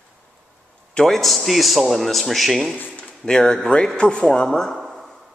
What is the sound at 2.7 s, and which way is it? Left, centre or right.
Speech, left.